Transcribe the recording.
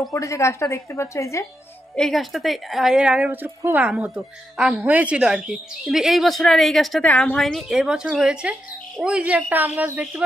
ওপরে যে গাছটা দেখতে পাচ্ছ, এই যে এই গাছটাতে এর আগের বছর খুব আম হতো, আম হয়েছিল আর কি, কিন্তু এই বছর আর এই গাছটাতে আম হয়নি, এই বছর হয়েছে। ওই যে একটা আম গাছ দেখতে।